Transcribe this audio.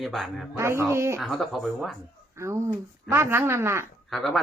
ในบ้านนะครับ ตายอีหลี เขาตะเผาไปเมื่อวาน เอาบ้านหลังนั้นล่ะ ครับกับบ้าน